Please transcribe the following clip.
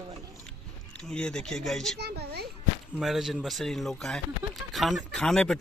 ये देखिए guys, marriage anniversary इन लोग का है। खाने पे।